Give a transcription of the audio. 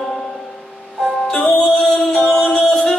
Don't wanna know nothing.